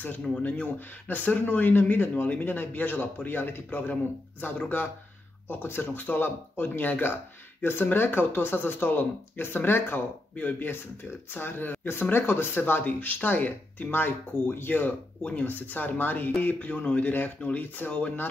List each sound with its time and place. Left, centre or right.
0.4 s speech: left